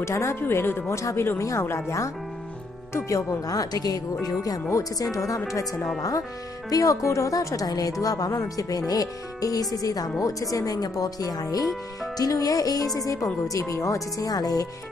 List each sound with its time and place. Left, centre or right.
0.0 s speech: left
1.4 s a woman's voice: left
4.9 s a woman's voice: left
10.2 s a woman's voice: left